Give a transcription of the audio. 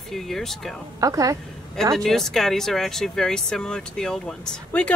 A few years ago. Okay. And the new Scotties are actually very similar to the old ones. We go